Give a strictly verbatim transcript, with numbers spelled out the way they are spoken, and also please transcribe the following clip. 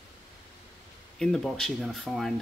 In the box you're gonna find